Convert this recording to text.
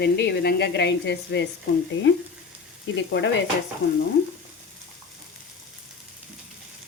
ఈ విధంగా గ్రైండ్ చేసి వేసుకుంటే ఇది కూడా వేసేసుకుందాం.